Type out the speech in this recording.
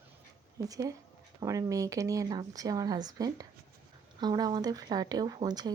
নিচে আমার মেয়েকে নিয়ে নামছে আমার হাজব্যান্ড। আমরা আমাদের ফ্ল্যাটেও পৌঁছে।